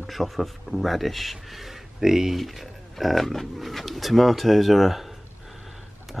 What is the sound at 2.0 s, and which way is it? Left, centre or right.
Speech, centre.